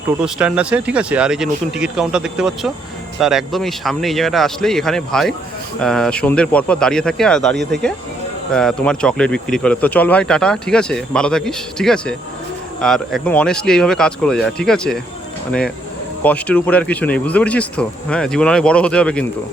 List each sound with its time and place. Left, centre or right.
0.3 s speech: centre
16.2 s speech: centre